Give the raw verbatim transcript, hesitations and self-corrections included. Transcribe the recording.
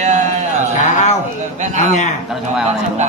Cá ao, ao nhà. Cá trong ao này đúng không?